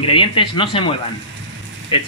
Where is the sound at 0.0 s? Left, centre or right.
Centre.